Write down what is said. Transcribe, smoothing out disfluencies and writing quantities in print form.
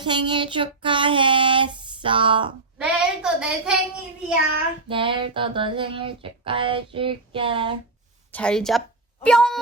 생일 축하했어. 내일도 내 생일이야. 내일도 너 생일 축하해줄게. 잘 자. 뿅!